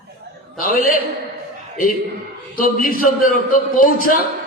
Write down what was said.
তাহলে এই তবলিগ শব্দের অর্থ পৌঁছা।